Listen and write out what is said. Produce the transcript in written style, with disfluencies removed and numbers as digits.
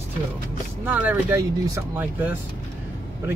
Too. It's not every day you do something like this. But